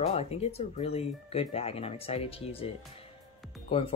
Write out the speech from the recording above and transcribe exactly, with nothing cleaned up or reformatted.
Overall, I think it's a really good bag and I'm excited to use it going forward.